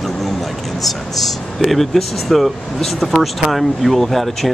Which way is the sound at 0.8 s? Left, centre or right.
Centre.